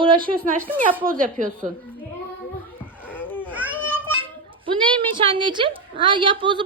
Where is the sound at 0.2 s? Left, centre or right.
Right.